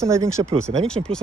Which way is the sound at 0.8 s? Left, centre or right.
Centre.